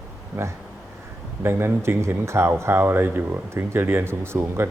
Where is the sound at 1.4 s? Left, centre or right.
Right.